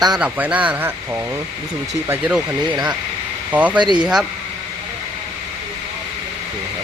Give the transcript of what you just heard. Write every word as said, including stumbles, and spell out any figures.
ตั้งระดับไฟหน้านะฮะของมิตซูบิชิปาเจโร่คันนี้นะฮะ ขอไฟหรี่ครับ โอเคครับ